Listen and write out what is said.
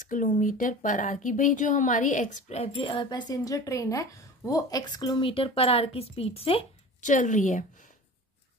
Kilometre per hour की। भाई जो हमारी पैसेंजर ट्रेन है वो x kilometre per hour की स्पीड से चल रही है।